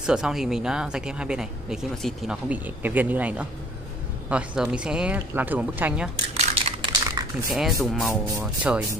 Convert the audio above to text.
Sửa xong thì mình đã rạch thêm hai bên này để khi mà xịt thì nó không bị cái viền như này nữa. Rồi giờ mình sẽ làm thử một bức tranh nhá. Mình sẽ dùng màu trời.